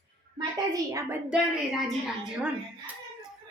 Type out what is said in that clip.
માતાજી આ બધાને રાજી રાખજો હો ને.